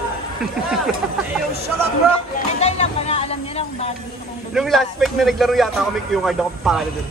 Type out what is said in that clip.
Hey, yo, shut up, bro! Hintay lang ka na, alam niyo na kung bakit gusto kong Nung last week na naglaro yata ako, may cue card ako pangalan doon.